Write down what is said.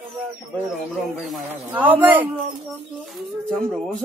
ભાઈ રામ રામ ભાઈ મારા. આવો ભાઈ. ચમ રોવો?